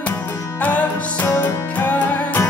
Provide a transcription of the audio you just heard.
I'm so kind.